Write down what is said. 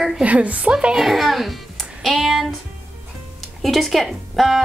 It was slipping. And you just get